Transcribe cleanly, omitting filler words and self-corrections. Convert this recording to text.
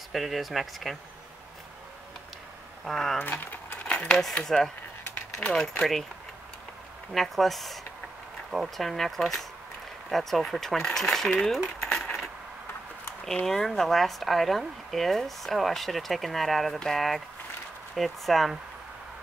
But it is Mexican. This is a really pretty necklace, gold tone necklace. That sold for $22. And the last item is, oh, I should have taken that out of the bag. It's